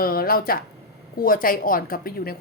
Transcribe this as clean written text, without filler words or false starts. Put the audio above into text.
เราจะกลัวใจอ่อนกลับไปอยู่ใน